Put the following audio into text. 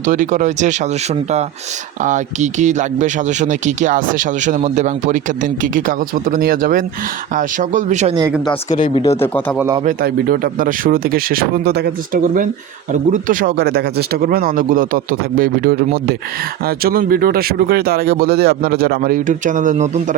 তৈরি করা হয়েছে। সাজেশনটা কি কি লাগবে, সাজেশনে কি কি আছে সাজেশনের মধ্যে এবং পরীক্ষার দিন কী কী কাগজপত্র নিয়ে যাবেন, সকল বিষয় নিয়ে কিন্তু আজকের এই ভিডিওতে কথা বলা হবে। তাই ভিডিওটা আপনারা শুরু থেকে শেষ পর্যন্ত দেখার চেষ্টা করবেন আর গুরুত্ব সহকারে দেখার চেষ্টা করবেন। অনেকগুলো তথ্য থাকবে এই ভিডিওর মধ্যে। চলুন ভিডিওটা শুরু করি। তার আগে বলে দিই, আপনারা যারা আমার ইউটিউব চ্যানেলে নতুন তারা